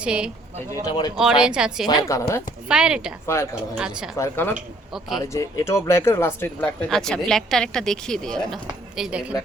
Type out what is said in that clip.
এই যে এটা আবার একটু অরেঞ্জ আছে, হ্যাঁ। কালার, হ্যাঁ। ফায়ার এটা। Fire colour. আচ্ছা। Fire colour. ওকে। আর এই যে এটাও ব্ল্যাক এর, লাস্টের ব্ল্যাকটা। আচ্ছা, ব্ল্যাকটার একটা দেখিয়ে দিই আমরা। এই দেখেন।